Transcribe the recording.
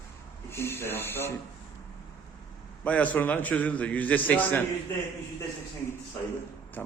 İkinci seansta. Bayağı sorunların çözüldü. %80. Yani %70, %80 gitti sayılır. Tamam.